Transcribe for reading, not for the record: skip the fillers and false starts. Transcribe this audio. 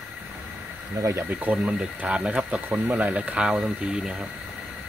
แล้วก็อย่าไปคนมันเด็ดขาดนะครับแต่คนเมื่อไหร่แล้วคาวทันทีนะครับ